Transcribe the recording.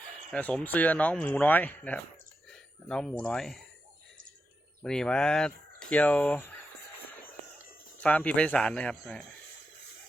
สมเสือน้องหมูน้อยนะครับ น้องหมูน้อย วันนี้มาเที่ยว ฟาร์มพี่ไพศาลนะครับนะ